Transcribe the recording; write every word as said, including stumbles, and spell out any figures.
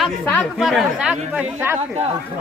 சாக்கு பாரு, சாக்கு பாரு, சாக்கு.